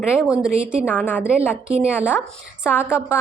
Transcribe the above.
ಒಂದು ರೀತಿ ನಾನಾದರೆ ಲಕ್ಕಿನೇ ಅಲ್ಲ, ಸಾಕಪ್ಪ.